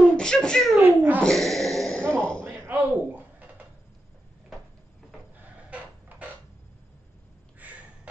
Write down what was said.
Come on, man. Oh.